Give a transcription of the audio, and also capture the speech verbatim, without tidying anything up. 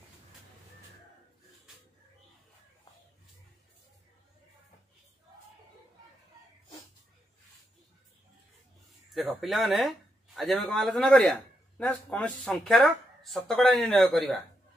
ଦେଖ ପିଲାମାନେ, ଆଜି ଆମେ କ'ଣ ଆଲୋଚନା କରିବା ନା କୌଣସି ସଂଖ୍ୟାର ଶତକଡ଼ା ନିର୍ଣ୍ଣୟ କରିବା।